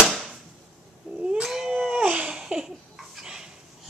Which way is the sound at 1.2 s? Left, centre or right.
Centre.